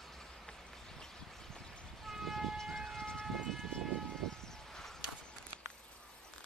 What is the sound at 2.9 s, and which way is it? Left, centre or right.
Siren, centre.